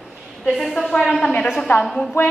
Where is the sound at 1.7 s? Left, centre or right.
Left.